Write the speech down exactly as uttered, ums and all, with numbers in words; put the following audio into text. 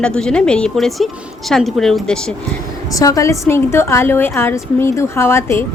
আমরা দুজনে বেরিয়ে পড়েছি শান্তিপুরের উদ্দেশ্যে। সকালে স্নিগ্ধ আলোয় আর মৃদু হাওয়াতে।